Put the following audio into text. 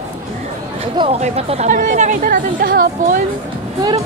Ito, okay pa to. Tama Ano yung nakita natin kahapon? Meron.